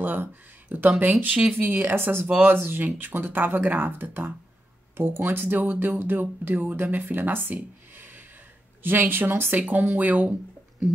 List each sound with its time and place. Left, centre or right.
0.0 s speech: right
1.2 s speech: right
1.6 s speech: right
9.6 s speech: right